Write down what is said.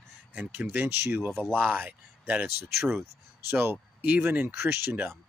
and convince you of a lie that it's the truth. So even in Christendom,